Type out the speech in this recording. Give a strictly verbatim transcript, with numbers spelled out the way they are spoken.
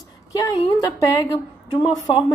que ainda pegam de uma forma.